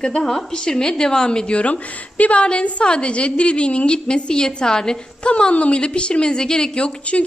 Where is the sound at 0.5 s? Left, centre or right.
Centre.